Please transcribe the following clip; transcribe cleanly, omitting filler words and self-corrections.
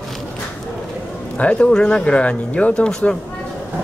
А это уже на грани. Дело в том, что